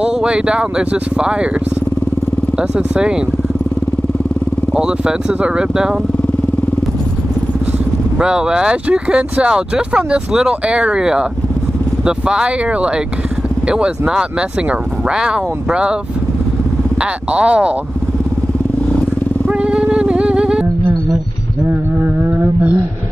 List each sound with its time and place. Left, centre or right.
0.0 s speech: centre
2.7 s speech: centre
4.7 s speech: centre
8.2 s speech: centre
17.0 s speech: centre
19.4 s music: centre
21.6 s a sound: right